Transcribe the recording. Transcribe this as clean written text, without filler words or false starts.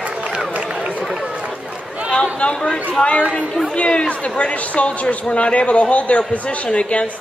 Outnumbered, tired, and confused, the British soldiers were not able to hold their position against